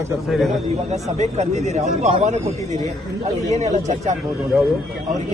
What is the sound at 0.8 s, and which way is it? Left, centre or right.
Speech, right.